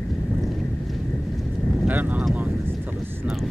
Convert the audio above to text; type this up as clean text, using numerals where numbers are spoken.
I don't know how long this till the snow.